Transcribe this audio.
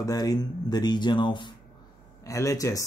There in the region of LHS.